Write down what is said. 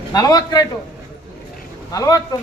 40 rate, 40.